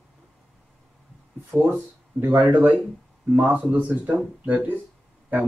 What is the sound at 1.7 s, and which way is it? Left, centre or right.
Speech, right.